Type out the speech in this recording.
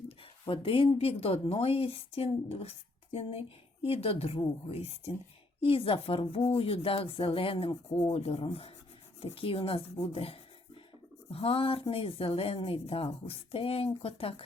В один бік до одної стіни і до другої стіни. І зафарбую дах зеленим кольором. Такий у нас буде гарний зелений дах, густенько так.